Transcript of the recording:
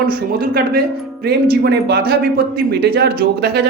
সুমধুর কাটবে। প্রেম জীবনে বাধা বিপত্তি মিটে যাওয়ার যোগ দেখা যাচ্ছে।